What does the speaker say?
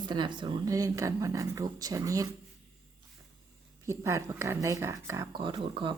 สนับสนุนให้เล่นการพนันทุกชนิด ผิดพลาดประการใดก็กราบขอโทษขอ